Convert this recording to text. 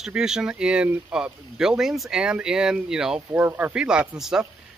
Distribution in buildings and in, you know, for our feedlots and stuff.